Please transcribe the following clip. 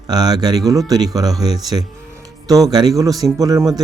গাড়িগুলো তৈরি করা হয়েছে। তো গাড়িগুলো সিম্পলের মধ্যে।